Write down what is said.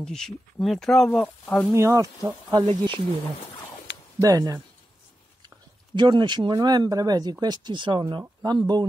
Mi trovo al mio orto alle 10 lire. Bene, giorno 5 novembre, vedi, questi sono lamponi.